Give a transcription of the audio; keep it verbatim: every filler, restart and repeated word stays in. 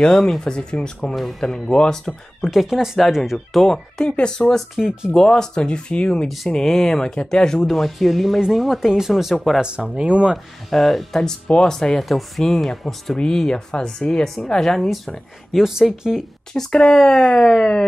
Amem fazer filmes como eu também gosto, porque aqui na cidade onde eu tô, tem pessoas que, que gostam de filme, de cinema, que até ajudam aqui e ali, mas nenhuma tem isso no seu coração, nenhuma uh, tá disposta a ir até o fim, a construir, a fazer, a se engajar nisso, né? E eu sei que te inscreve!